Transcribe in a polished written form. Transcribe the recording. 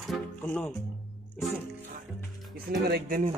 कोनो इसने में रख देनी।